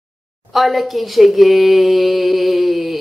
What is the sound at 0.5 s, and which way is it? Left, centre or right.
Speech, centre.